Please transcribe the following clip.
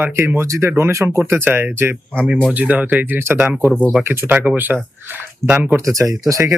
আর কি মসজিদে ডোনেশন করতে চায় যে আমি মসজিদে হয়তো এই জিনিসটা দান করব বা কিছু টাকা পয়সা দান করতে চাই, তো সেই ক্ষেত্রে।